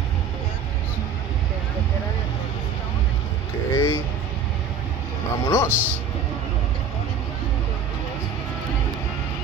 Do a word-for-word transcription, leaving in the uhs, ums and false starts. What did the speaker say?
Ok. Vámonos.